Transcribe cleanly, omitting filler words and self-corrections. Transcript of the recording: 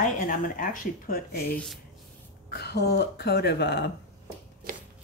And I'm going to actually put a coat of